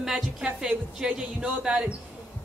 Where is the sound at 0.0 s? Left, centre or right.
Centre.